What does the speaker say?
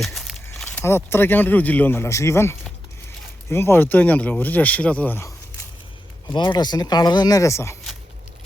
അത് അത്രയ്ക്ക് അങ്ങോട്ട് രുചിയില്ലൊന്നല്ല. പക്ഷേ ഇവൻ പഴുത്ത് കഴിഞ്ഞാണ്ടല്ലോ ഒരു രക്ഷയില്ലാത്ത സാധനം. അപ്പോൾ ആ രസത്തിന്റെ കളർ തന്നെ രസമാണ്.